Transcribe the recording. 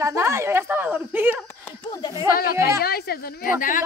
La nada, yo ya estaba dormida. Y pum, solo cayó y se durmió.